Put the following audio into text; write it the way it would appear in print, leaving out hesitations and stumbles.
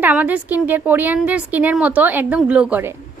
আমাদের স্কিনকে কোরিয়ানদের স্কিনের মতো একদম গ্লো করে।